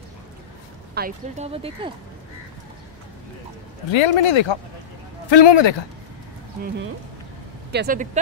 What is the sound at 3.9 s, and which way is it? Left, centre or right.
Speech, left.